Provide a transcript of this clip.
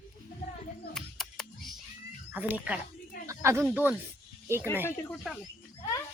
अजून एक काढा, अजून दोन, एक नाही.